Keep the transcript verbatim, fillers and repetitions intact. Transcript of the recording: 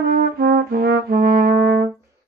(no speech)